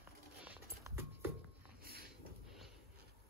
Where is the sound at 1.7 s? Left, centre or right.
Right.